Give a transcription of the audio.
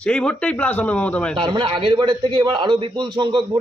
সেই ভোটটাই প্লাস হবে মমতা ব্যানার্জি। তার মানে আগের বারের থেকে এবার আরো বিপুল সংখ্যক ভোট।